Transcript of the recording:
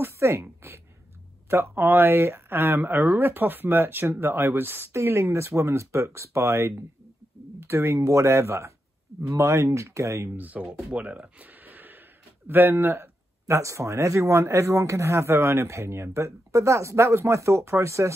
Think that I am a rip-off merchant, that I was stealing this woman's books by doing whatever, mind games or whatever, then that's fine. Everyone can have their own opinion. But that was my thought process.